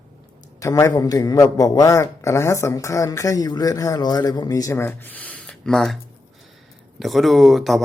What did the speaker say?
ทำไมผมถึงแบบบอกว่ากาลาฮัสสำคัญแค่ฮิวเลือด500อะไรพวกนี้ใช่ไหม มา เดี๋ยวก็ดูต่อไป